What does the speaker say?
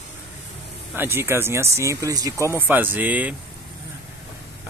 Uma dicasinha simples de como fazer.